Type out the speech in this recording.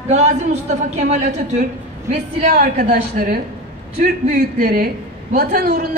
Gazi Mustafa Kemal Atatürk ve silah arkadaşları, Türk büyükleri, vatan uğrunda